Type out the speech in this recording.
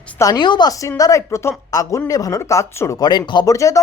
স্থানীয় বাসিন্দারাই প্রথম আগুন নেভানোর কাজ শুরু করেন। খবর যায়।